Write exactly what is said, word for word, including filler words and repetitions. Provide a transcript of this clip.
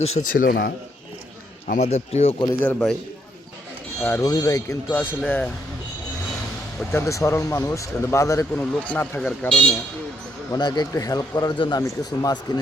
উদ্দেশ্য ছিল না। আমাদের প্রিয় কলেজের ভাই রবি ভাই কিন্তু আসলে অত্যন্ত সরল মানুষ, কিন্তু বাজারে কোনো লোক না থাকার কারণে ওনাকে একটু হেল্প করার জন্য আমি কিছু মাছ কিনে।